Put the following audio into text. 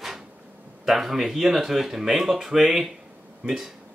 Dann haben wir hier natürlich den Mainboard Tray mit